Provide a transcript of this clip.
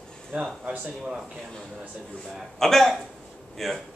No, I was saying you went off camera and then I said you were back. I'm back! Yeah.